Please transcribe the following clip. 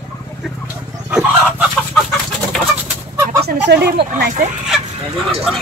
ᱟᱯᱮ ᱥᱮᱱ ᱥᱟᱺᱰᱤ ᱮᱢᱚᱜ ᱠᱟᱱᱟᱭ ᱥᱮ?